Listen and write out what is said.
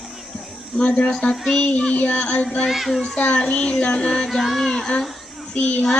Madrasati hiya al-baitu sani lana jami'an fiha.